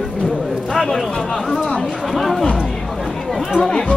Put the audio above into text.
¡Vámonos!